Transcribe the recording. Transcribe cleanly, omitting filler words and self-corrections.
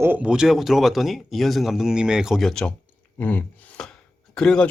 뭐지 하고 들어가 봤더니 이현승 감독님의 거기였죠. 그래가지고.